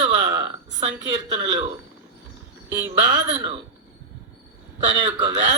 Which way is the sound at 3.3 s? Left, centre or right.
Right.